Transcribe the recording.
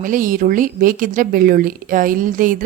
ಆಮೇಲೆ ಈರುಳ್ಳಿ, ಬೇಕಿದ್ದರೆ ಬೆಳ್ಳುಳ್ಳಿ, ಇಲ್ಲದೇ ಇದ್ದರೆ.